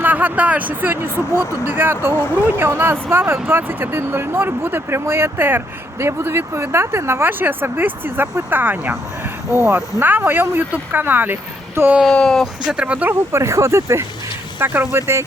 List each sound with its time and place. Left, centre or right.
0.0 s speech: right
2.2 s speech: left
2.5 s speech: right
9.5 s speech: right
12.0 s speech: centre
12.6 s speech: centre
13.3 s speech: right
14.6 s speech: right